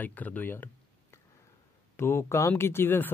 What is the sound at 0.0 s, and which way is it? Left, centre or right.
Speech, left.